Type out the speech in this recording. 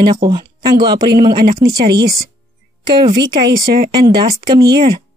Ako, ang gwapo rin ng mga anak ni Charis. Curvy Kaiser and Dust, come here.